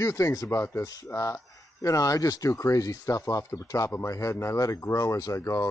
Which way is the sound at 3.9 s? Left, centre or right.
Left.